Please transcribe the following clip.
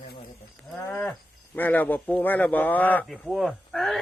มาแล้วบ่ปูมาแล้วบ่ ติปู